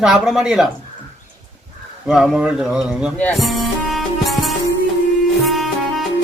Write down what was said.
சாப்பிட மாட்டீங்களா? ஆமா.